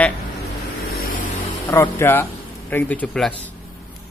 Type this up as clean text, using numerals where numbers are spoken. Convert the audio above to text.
Roda ring 17.